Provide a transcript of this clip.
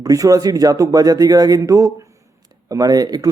বৃষরাশির জাতক বা জাতিকারা কিন্তু মানে একটু